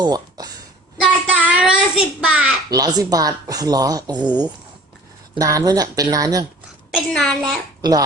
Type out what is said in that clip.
อะ ได้ตา110 บาท 110 บาทเหรอ โอ้โห นานไหมเนี่ย เป็นนานยัง เป็นนานแล้ว เหรอ